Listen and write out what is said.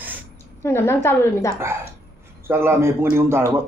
ꯅꯪ ꯆꯥ ꯂꯣꯏꯔꯝꯃꯤꯗ꯫ ꯆꯥꯛ ꯂꯥꯝꯃꯦ, ꯄꯨꯡ 2-3 ꯇꯥꯔꯕ꯫